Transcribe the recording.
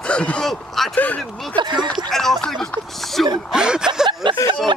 Bro, I turned and looked too, and all of a sudden it goes, shoot.